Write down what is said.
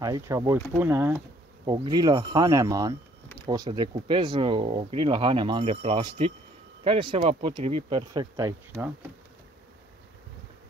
Aici voi pune o grilă Hahnemann, o să decupez o grilă Hahnemann de plastic, care se va potrivi perfect aici, da?